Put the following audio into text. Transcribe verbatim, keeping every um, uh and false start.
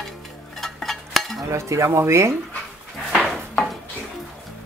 Lo estiramos bien.